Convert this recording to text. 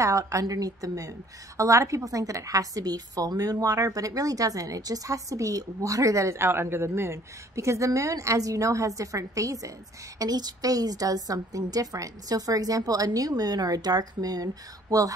Out underneath the moon. A lot of people think that it has to be full moon water, but it really doesn't. It just has to be water that is out under the moon, because the moon, as you know, has different phases, and each phase does something different. So for example, a new moon or a dark moon will